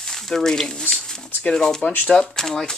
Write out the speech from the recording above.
the readings. Let's get it all bunched up, kind of like